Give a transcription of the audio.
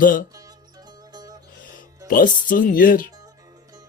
Bastığın yer.